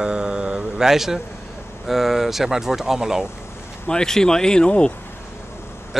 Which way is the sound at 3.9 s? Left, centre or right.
Centre.